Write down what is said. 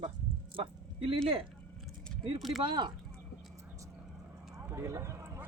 ಬಾ ಬಾ, ಇಲ್ಲಿ ಇಲ್ಲಿ ನೀರು ಕುಡಿ ಬಾ. ಕುಡಿಯಲ್ಲ.